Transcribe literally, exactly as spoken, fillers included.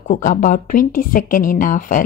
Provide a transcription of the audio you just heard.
Cook about twenty seconds enough.